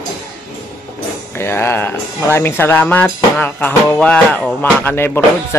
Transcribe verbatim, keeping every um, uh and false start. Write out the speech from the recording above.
Kaya maraming salamat mga kahowa o mga ka-neighborhood sa